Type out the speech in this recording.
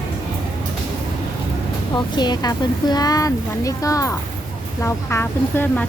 โอเคค่ะเพื่อนๆ วันนี้ก็ เราพาเพื่อนๆมา